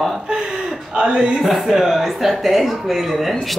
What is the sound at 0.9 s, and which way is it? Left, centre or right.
Speech, right.